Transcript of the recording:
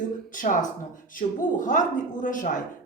Вчасно, щоб був гарний урожай.